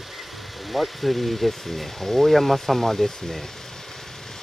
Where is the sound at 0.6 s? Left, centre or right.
Centre.